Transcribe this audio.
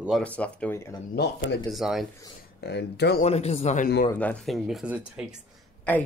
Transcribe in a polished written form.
A lot of stuff doing, and I'm not going to design, and don't want to design more of that thing because it takes